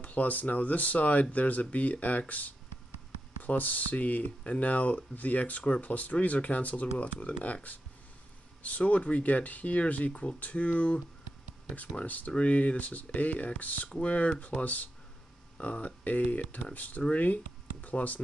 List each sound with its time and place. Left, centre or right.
0.0 s speech: left
8.6 s speech: left
12.3 s speech: left
15.5 s speech: left